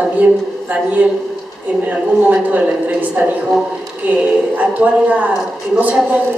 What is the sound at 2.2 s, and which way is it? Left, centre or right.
A woman's voice, right.